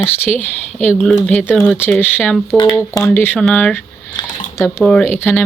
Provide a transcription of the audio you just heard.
আসছি। এগুলোর ভেতর হচ্ছে শ্যাম্পু, কন্ডিশনার, তারপর এখানে।